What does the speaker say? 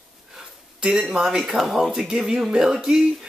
Didn't mommy come home to give you milky?